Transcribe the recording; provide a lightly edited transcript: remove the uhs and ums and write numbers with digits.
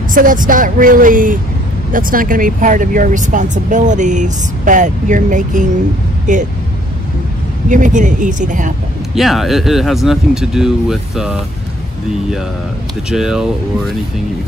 So that's not going to be part of your responsibilities, but you're making it easy to happen. Yeah, it has nothing to do with the jail or anything.